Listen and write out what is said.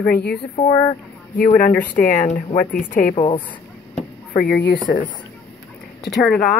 You're going to use it for, you would understand what these tables for your uses. To turn it on,